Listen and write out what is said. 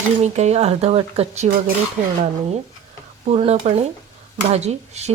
मी काही अर्धवट कच्ची वगैरे ठेवणार नाही आहे, पूर्णपणे भाजी.